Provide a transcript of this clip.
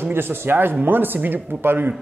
Mídias sociais, manda esse vídeo para o